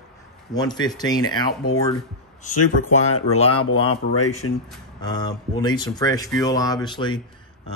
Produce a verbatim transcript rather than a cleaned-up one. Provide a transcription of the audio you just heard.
one fifteen outboard, super quiet, reliable operation. Uh, we'll need some fresh fuel, obviously.